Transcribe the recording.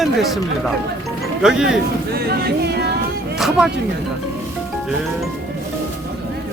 됐습니다. 여기 타바지입니다. 예.